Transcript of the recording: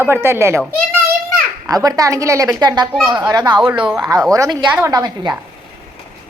ഇവിടുത്തെ അല്ലല്ലോ. അത് ഇവിടുത്തെ ആണെങ്കിലല്ലേ ഇവർക്ക് ഉണ്ടാക്കും ഓരോന്നാവുള്ളൂ. ഓരോന്നില്ലാതെ കൊണ്ടുപോകാൻ പറ്റില്ല.